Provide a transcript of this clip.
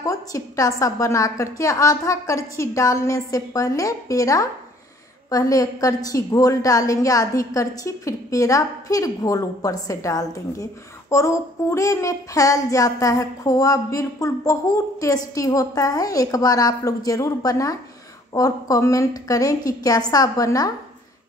को चिपटा सा बना करके आधा करछी डालने से पहले पेड़ा, पहले करछी घोल डालेंगे, आधी करछी, फिर पेड़ा, फिर घोल ऊपर से डाल देंगे और वो पूरे में फैल जाता है खोआ। बिल्कुल बहुत टेस्टी होता है। एक बार आप लोग ज़रूर बनाएं और कमेंट करें कि कैसा बना।